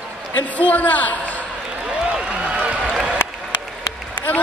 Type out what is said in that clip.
And 4 nines.